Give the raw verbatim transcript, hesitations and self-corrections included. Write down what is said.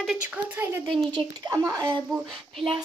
De çikolatayla deneyecektik ama e, bu plastik.